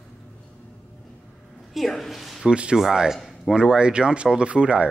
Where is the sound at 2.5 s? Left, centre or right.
Centre.